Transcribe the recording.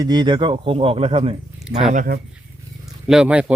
ดีๆเดี๋ยวก็คงออกแล้วครับเนี่ยมาแล้วครับ เริ่มให้ผล